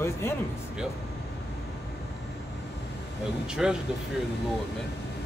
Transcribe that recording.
His enemies. Yep. Hey, we treasure the fear of the Lord, man.